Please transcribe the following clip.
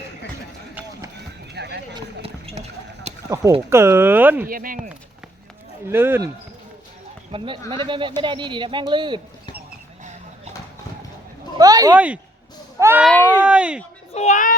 โอ้โห เกิน เฮียแม่ง ลื่น มันไม่ได้ดีนะแม่งลื่น เฮ้ย เฮ้ย เฮ้ย สวย